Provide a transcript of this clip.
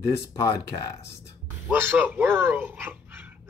This podcast. What's up, world?